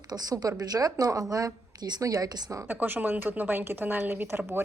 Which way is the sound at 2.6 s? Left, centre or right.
Right.